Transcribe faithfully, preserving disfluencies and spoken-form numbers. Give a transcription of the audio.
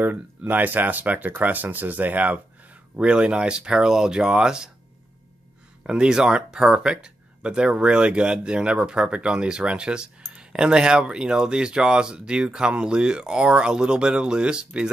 Nice aspect of Crescents is they have really nice parallel jaws. And these aren't perfect, but they're really good. They're never perfect on these wrenches. And they have, you know, these jaws do come loose, or a little bit of loose, because